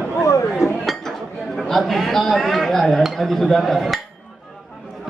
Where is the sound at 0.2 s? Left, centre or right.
Left.